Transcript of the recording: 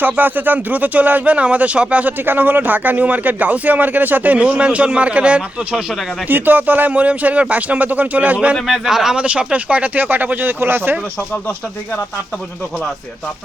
শপে আসতে চান দ্রুত চলে আসবেন। আমাদের শপে আসার ঠিকানা হলো ঢাকা নিউ মার্কেট গাউসিয়া মার্কেটের সাথে নূর ম্যানশন মার্কেটের মাত্র 600 টাকা দেখেন। তৃতীয় তলায় মরিয়ম শাড়িঘর 22 নম্বর দোকান চলে আসবেন। আর আমাদের শপটা কয়টা থেকে কয়টা পর্যন্ত খোলা আছে? সকাল 10টা থেকে রাত 8টা পর্যন্ত খোলা আছে। তো।